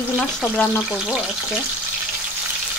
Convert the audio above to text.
মাছ সব রান্না করব আজকে।